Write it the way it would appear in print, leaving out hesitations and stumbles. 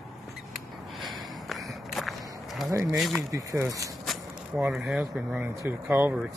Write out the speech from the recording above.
I think maybe because water has been running through the culverts.